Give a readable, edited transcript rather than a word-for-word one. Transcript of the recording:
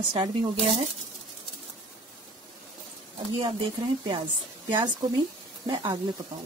Start भी हो गया है। अब ये आप देख रहे हैं प्याज, प्याज को भी मैं आग में पकाऊंगी।